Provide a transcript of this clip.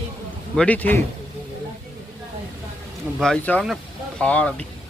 बड़ी थी। भाई साहब ने फाड़ दी।